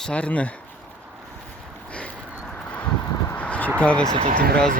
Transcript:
Sarnę. Ciekawe, co to tym razem.